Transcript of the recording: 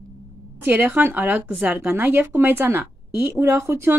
Երեխան արագ կզարգանա և կմեծանա՝ ի ուրախություն։